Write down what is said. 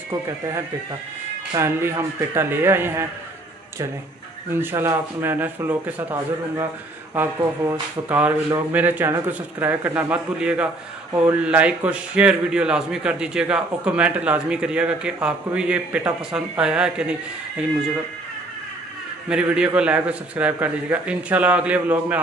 इसको कहते हैं पेटा। फाइनली हम पेटा ले आए हैं। चलें इंशाल्लाह आप मैं नेक्स्ट व्लॉग के साथ हाज़िर हूँगा। आपको होस्ट वकार व्लॉग। मेरे चैनल को सब्सक्राइब करना मत भूलिएगा और लाइक और शेयर वीडियो लाजमी कर दीजिएगा और कमेंट लाजमी करिएगा कि आपको भी ये पेटा पसंद आया है कि नहीं। लेकिन मुझे तो मेरी वीडियो को लाइक और सब्सक्राइब कर दीजिएगा। इंशाल्लाह अगले व्लॉग में।